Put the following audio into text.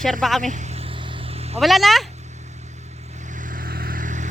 Share ba kami? Oh, wala na?